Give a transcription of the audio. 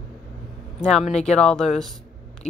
Now I'm going to get all those